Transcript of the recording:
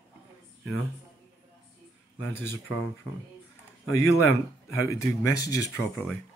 You know? Learn to use a problem. No, you learn how to do messages properly.